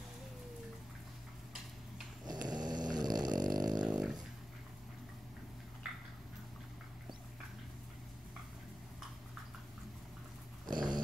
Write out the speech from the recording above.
(no speech)